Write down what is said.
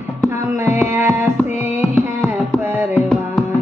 हम ऐसे हैं परवाने।